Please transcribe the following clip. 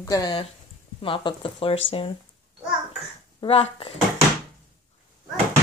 I'm gonna mop up the floor soon. Rock. Rock.